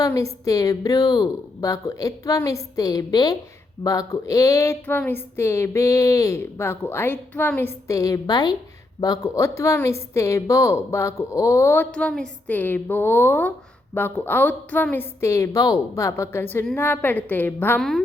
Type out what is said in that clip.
ఇస్తే Bru, Baku ఎత్వమిస్తే bay, Baku ఏత్వమిస్తే bay, Baku ఐత్వమిస్తే by, బాకు ఒత్వమిస్తే బో, బాకు ఓత్వమిస్తే బో, బాకు ఔత్వమిస్తే బౌ, బా పక్కన సున్నా పెడితే భం.